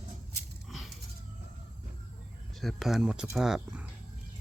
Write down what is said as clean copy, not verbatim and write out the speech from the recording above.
สายพานหมดสภาพ